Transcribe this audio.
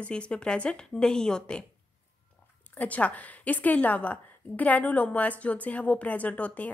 Disease में present नहीं होते। अच्छा, इसके अलावा ग्रैनुलोमास जो से है वो प्रेजेंट होते हैं।